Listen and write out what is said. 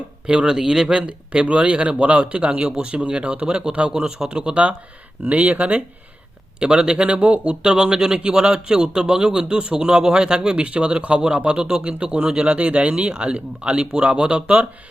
ফেব্রুয়ারি 11 ফেব্রুয়ারি এখানে বলা হচ্ছে গাঙ্গেয় পশ্চিমবঙ্গে এটা হতে পারে, কোথাও কোনো সতর্কতা নেই এখানে। এবারে দেখে নেব উত্তরবঙ্গের জন্য কি বলা হচ্ছে। উত্তরবঙ্গেও কিন্তু শুকনো আবহাওয়ায় থাকবে, বৃষ্টিপাতের খবর আপাতত কিন্তু কোনো জেলাতেই দেয়নি আলিপুর আবহাওয়া দপ্তর।